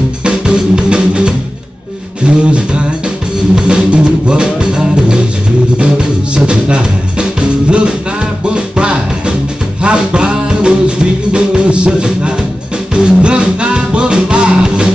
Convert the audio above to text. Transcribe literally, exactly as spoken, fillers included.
It was a night, ooh, what a night it was, really was such a night. The night was bright, how bright it was, really was such a night. The night was alive.